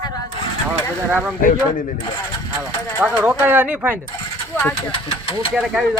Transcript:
હા, બધા રામ રામ કહેજો. લઈ લઈ. હાલો, પાછો રોકાયા નહીં ફાઇન્ડ. હું ક્યારેક આવી.